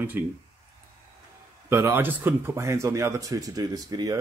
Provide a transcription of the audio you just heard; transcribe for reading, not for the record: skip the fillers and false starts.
But I just couldn't put my hands on the other two to do this video.